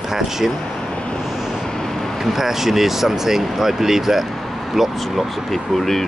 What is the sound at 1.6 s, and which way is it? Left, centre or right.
Speech, centre.